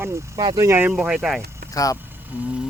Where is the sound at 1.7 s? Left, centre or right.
Left.